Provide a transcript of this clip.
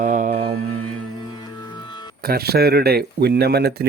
കർഷകരുടെ ഉന്നമനത്തിന്.